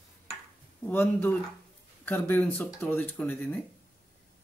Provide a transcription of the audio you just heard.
ಒಂದು ಕರ್ಬೇವಿನ ಸೊಪ್ಪು ತೊಳೆದಿಟ್ಕೊಂಡಿದ್ದೀನಿ.